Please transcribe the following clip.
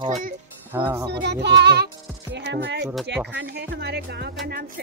और हाँ, और ये देखो ये हमारे जयखान है, हमारे गांव का नाम।